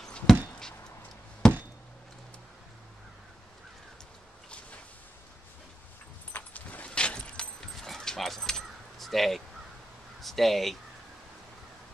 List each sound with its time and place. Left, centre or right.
0.0 s a sound: centre
1.4 s chop: centre
6.3 s keys jangling: left; by 9.4 s centre
10.2 s speech: centre